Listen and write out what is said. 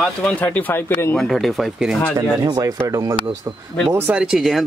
135 की रेंज, 135 की रेंज के अंदर है वाईफाई डोंगल दोस्तों। बहुत सारी चीजें हैं।